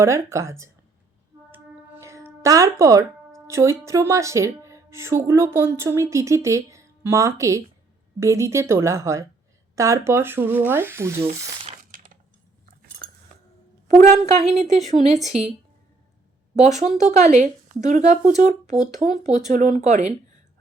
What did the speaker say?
করার কাজ। তারপর চৈত্র মাসের শুক্ল পঞ্চমী তিথিতে মাকে বেদিতে তোলা হয়। তারপর শুরু হয় পুজো। পুরাণ কাহিনীতে শুনেছি, বসন্তকালে দুর্গাপুজোর প্রথম প্রচলন করেন।